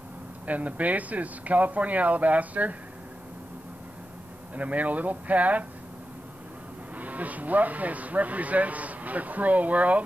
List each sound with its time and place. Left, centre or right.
0.5 s speech: right
4.6 s speech: right
7.0 s speech: right